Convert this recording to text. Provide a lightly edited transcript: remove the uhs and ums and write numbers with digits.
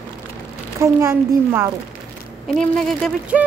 ከኛ እንዲማሩ እኔም ነገ ገብቼ።